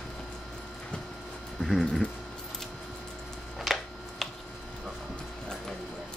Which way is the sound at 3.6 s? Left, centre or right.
Centre.